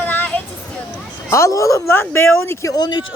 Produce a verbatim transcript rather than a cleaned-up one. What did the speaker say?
Et istiyordum. Al oğlum lan B on iki, on üç,